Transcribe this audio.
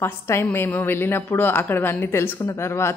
First time మేము వెళ్ళినప్పుడు అక్కడ అన్నీ తెలుసుకున్న తర్వాత.